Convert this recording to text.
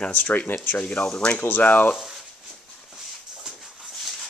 Straighten it, try to get all the wrinkles out.